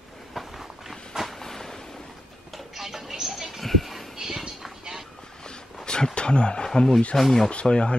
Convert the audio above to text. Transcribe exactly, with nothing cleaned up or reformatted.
설터는 아무 이상이 없어야 할.